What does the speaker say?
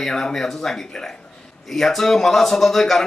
येणार नाही असं सांगितलेलं आहे. याचं मला स्वतःचं कारण.